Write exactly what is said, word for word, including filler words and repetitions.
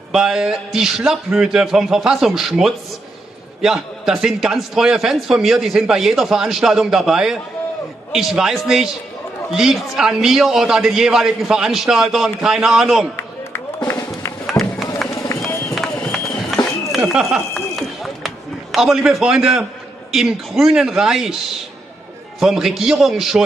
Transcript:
Weil die Schlapphüte vom Verfassungsschmutz, ja, das sind ganz treue Fans von mir, die sind bei jeder Veranstaltung dabei. Ich weiß nicht, liegt's an mir oder an den jeweiligen Veranstaltern, keine Ahnung. Aber liebe Freunde, im Grünen Reich vom Regierungsschutz